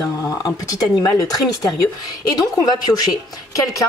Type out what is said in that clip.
Un petit animal très mystérieux. Et donc on va piocher quelqu'un.